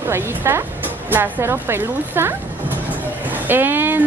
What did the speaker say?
Toallita, la cero pelusa, en